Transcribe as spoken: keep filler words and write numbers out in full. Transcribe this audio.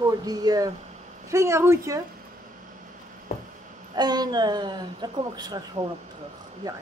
Voor die uh, vingerhoedje. En uh, daar kom ik straks gewoon op terug. Ja.